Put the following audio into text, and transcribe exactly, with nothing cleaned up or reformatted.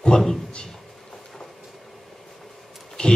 看伊毋起。